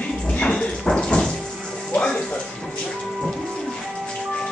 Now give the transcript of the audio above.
일. 뭐하겠다.